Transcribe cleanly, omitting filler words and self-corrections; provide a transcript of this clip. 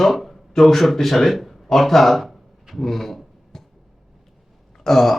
64 সালে, অর্থাৎ।